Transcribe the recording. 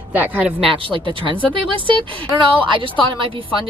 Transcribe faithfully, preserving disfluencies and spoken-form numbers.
that kind of matched like the trends that they listed. I don't know, I just thought it might be fun to